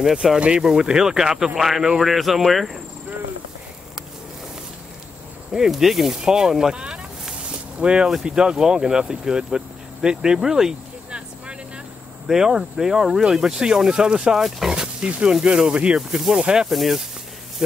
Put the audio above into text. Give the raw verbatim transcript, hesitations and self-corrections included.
And that's our neighbor with the helicopter flying over there somewhere. Look at him digging, he's pawing like... Well, if he dug long enough, he could, but they, they really... He's not smart enough. They are, they are really, but see on this other side, he's doing good over here, because what'll happen is